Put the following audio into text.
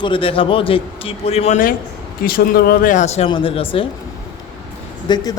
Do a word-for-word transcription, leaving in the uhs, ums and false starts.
করে দেখাবো যে কি পরিমাণে কি সুন্দরভাবে আসে আমাদের কাছে। দেখতে।